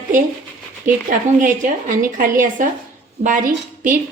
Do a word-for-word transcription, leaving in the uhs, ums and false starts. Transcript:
ते पीठ टाकून घ्यायचं आणि खाली असं बारीक पीठ.